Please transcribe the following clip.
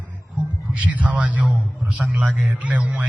ખૂબ ખુશી થવા જેવો પ્રસંગ લાગે એટલે હું.